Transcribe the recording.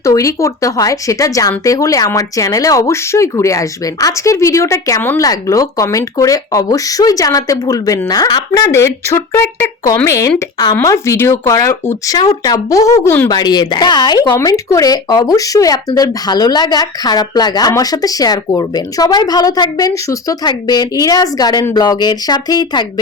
তৈরি করতে হয় সেটা জানতে হলে আমার চ্যানেলে অবশ্যই ঘুরে আসবেন। আজকের ভিডিওটা কেমন লাগলো কমেন্ট করে অবশ্যই জানাতে ভুলবেন না। আপনাদের ছোট্ট একটা কমেন্ট আমার ভিডিও করার উৎসাহটা বহুগুণ বাড়িয়ে দেয়। তাই কমেন্ট করে অবশ্যই আপনাদের ভালো লাগা খারাপ লাগা আমার সাথে শেয়ার করবেন। সবাই ভালো থাকবেন, সুস্থ থাকবেন, ইরাজ গার্ডেন ব্লগের সাথেই থাকবেন।